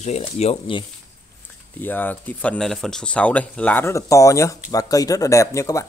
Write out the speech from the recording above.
Rễ là yếu nhỉ. Thì cái phần này là phần số 6 đây, lá rất là to nhá và cây rất là đẹp nha các bạn.